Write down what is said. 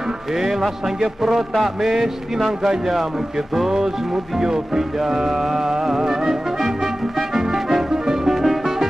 Έλα σαν και πρώτα μες στην αγκαλιά μου και δώσ' μου δυο φιλιά.